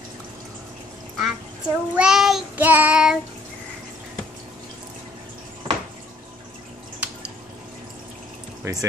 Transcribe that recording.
Up to wake up. What do you say?